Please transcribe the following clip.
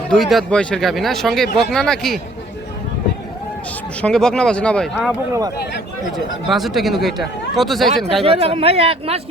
দুই দাঁত বয়সের গাভী না? সঙ্গে বকনা নাকি? সঙ্গে বকনা বাজে না ভাই? হ্যাঁ, বকনা। এই যে বাছুরটা কিন্তু এটা। কত চাইছেন গাই বাচ্চা? ভাই, 1 মাস।